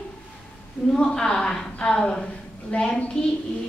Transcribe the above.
Ну, а лемки і